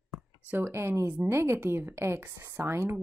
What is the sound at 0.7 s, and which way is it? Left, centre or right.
A woman's voice, right.